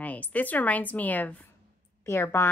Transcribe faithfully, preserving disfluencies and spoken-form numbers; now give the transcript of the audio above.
Nice. This reminds me of the Herbin.